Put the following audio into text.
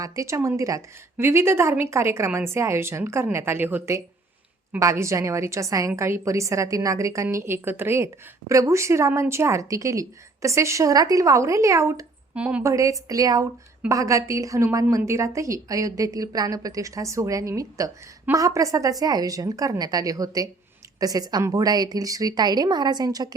मातेच्या मंदिरात विविध धार्मिक कार्यक्रमांचे आयोजन करण्यात आले होते. 22 जानेवारीच्या सायंकाळी परिसरातील नागरिकांनी एकत्र येत प्रभू श्रीरामांची आरती केली. तसेच शहरातील वावरे लेआउट, भडेच लेआउट भागातील हनुमान मंदिरातही अयोध्येतील प्राणप्रतिष्ठा सोहळ्यानिमित्त महाप्रसादाचे आयोजन करण्यात आले होते. तसेच अंभोडा येथील श्री तायडे महाराज यांच्या.